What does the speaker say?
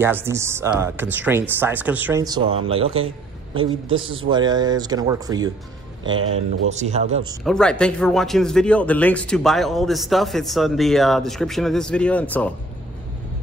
Has these constraints, size constraints. So I'm like, okay, maybe this is what is gonna work for you, and we'll see how it goes. All right, thank you for watching this video. The links to buy all this stuff, it's on the description of this video. And so.